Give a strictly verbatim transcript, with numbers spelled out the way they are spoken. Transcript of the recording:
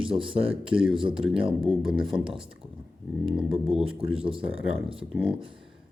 За все, Київ за три дня був би не фантастикою. Воно би було, скоріш за все, реальністю. Тому.